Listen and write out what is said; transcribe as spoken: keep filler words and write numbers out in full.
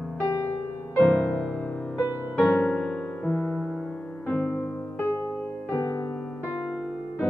(no speech)